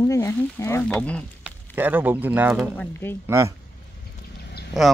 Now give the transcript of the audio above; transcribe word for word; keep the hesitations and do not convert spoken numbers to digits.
Cả nhà thấy đói bụng, trẻ đói bụng chừng nào đó. Nè. Thấy không?